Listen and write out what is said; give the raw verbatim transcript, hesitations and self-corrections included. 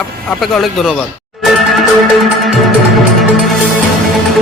আপনাকে অনেক ধন্যবাদ।